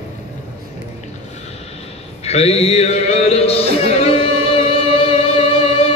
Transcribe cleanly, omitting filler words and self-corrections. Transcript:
حي على الصلاة.